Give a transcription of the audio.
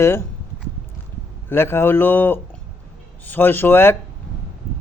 লেখা হলো 601।